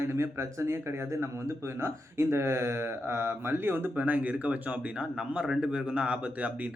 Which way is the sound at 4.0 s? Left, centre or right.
Right.